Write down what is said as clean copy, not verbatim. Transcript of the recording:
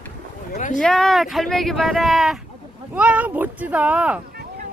이야, 갈매기 봐라. 와, 멋지다.